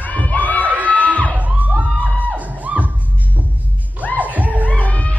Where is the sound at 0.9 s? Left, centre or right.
Left.